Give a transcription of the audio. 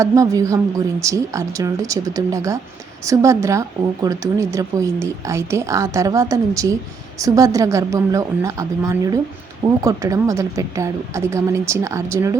పద్మవ్యూహం గురించి అర్జునుడు చెబుతుండగా సుభద్ర ఊకొడుతూ నిద్రపోయింది. అయితే ఆ తర్వాత నుంచి సుభద్ర గర్భంలో ఉన్న అభిమన్యుడు ఊకొట్టడం మొదలుపెట్టాడు. అది గమనించిన అర్జునుడు.